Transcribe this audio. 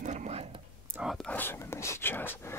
Нормально. Вот, особенно сейчас.